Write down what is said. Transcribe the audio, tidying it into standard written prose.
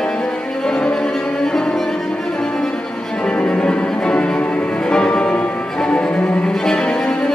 (no speech)